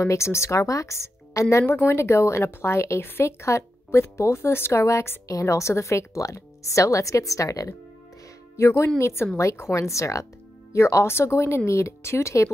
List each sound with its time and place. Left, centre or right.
0.0 s speech: left